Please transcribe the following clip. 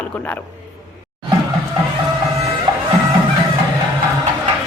పాల్గొన్నారు.